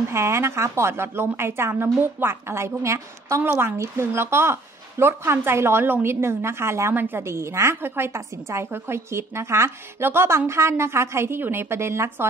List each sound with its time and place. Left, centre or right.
0.1 s a woman's voice: right